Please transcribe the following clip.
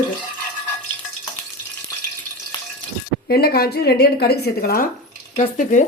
எண்ணெய் காய்ச்சி 2 கடுகு சேர்த்துக்கலாம் ரசத்துக்கு.